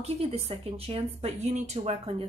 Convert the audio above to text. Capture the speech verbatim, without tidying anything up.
I'll give you the second chance, but you need to work on